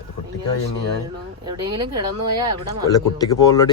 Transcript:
കുട്ടിക്ക് വയ്യെങ്കിൽ ഞാൻ എവിടെയെങ്കിലും കിടന്നു പോയാ അവിടെ അല്ല, കുട്ടിക്ക് ഇപ്പൊ ഓൾറെഡി.